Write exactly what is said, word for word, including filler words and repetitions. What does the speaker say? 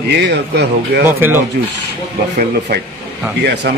ये आपका हो गया buffalo. Juice, buffalo fight. हाँ। ये असम।